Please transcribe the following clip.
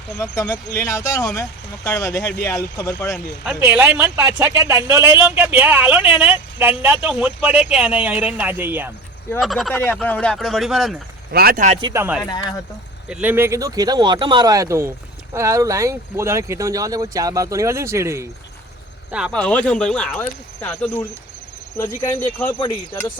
તમે લઈને આવતા ને અમે તમે કાઢવા દે હેડ, બે આલુ ખબર પડે ને બે. અને પેલા મન પાછા કે દંડો લઈ લો ને કે બે આલો ને એને દંડા તો હું જ પડે કે એને અહીં રહીને ના જઈએ આમ. એ વાત ગતા રહી આપણે હવે આપણે વળી મારે ને. વાત સાચી તમારી. અને આયા હતો. એટલે મેં કીધું ખેતરમાં ઓટો મારવા આવ્યો તો હું. હવે હારું લાઈન બહુ દાડે ખેતરમાં જવા દે, કોઈ ચાર બાર તો નહીં વાળતી ને શેડે. તો આપણે હવે જ સંભાળ્યું, હું આવે ત્યાં તો દૂર નજીક આવીને દેખાવ પડી ત્યાં તો.